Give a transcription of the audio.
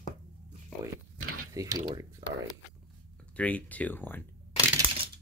Oh, wait. See if he works. Alright. 3, 2, 1.